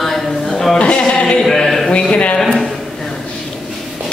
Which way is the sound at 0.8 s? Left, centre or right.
Left.